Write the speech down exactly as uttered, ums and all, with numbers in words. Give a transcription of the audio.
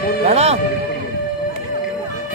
Rana.